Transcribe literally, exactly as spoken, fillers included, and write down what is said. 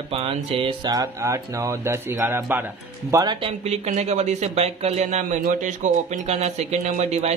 पाँच छः सात आठ नौ दस ग्यारह बारह, बारह टाइम क्लिक करने के बाद इसे बैक कर लेना, मैनुअल टेस्ट को ओपन करना, second number device.